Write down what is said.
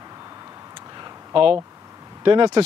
Og den her station.